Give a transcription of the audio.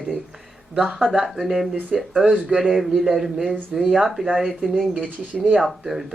Daha da önemlisi öz görevlilerimiz dünya planetinin geçişini yaptırdı.